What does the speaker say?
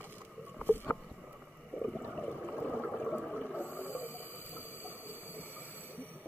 (no speech)